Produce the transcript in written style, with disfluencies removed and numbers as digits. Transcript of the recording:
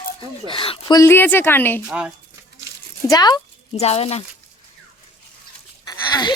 ফুল দিয়েছে কানে। যাও, যাবে না।